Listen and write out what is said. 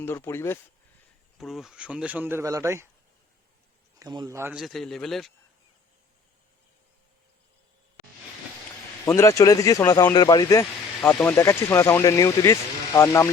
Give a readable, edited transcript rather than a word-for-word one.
সুন্দর পরিবেশ, পুরো সন্ধে সন্ধ্যের বেলাটাই কেমন লাগছে সেই লেভেলের। বন্ধুরা চলে এসেছি সোনা সাউন্ডের বাড়িতে, আর তোমার দেখাচ্ছি সোনা সাউন্ডের নিউ 30 আর নাম।